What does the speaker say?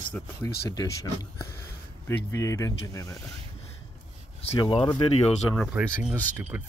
It's the police edition, big V8 engine in it. See a lot of videos on replacing this stupid